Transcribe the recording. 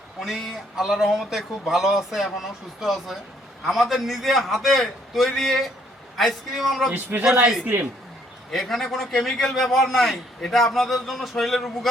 উনি আল্লাহর রহমতে খুব ভালো আছে, এখনো সুস্থ আছে। আমাদের নিজে হাতে তৈরি আইসক্রিম আমরা স্পেশাল করছি। Ice cream. এখানে কোনো কেমিক্যাল ব্যবহার নাই, এটা আপনাদের জন্য শরীরের উপকার।